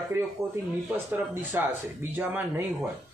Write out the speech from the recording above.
ચક્રીયકોથી નિપજ તરફ દિશા હશે, બીજામાં નહીં હોય.